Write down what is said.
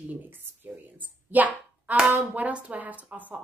Experience. Yeah. What else do I have to offer?